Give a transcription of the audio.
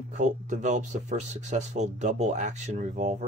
Colt develops the first successful double-action revolver.